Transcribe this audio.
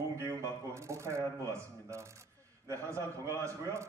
좋은 기운 받고 행복해야 하는 것 같습니다. 네, 항상 건강하시고요.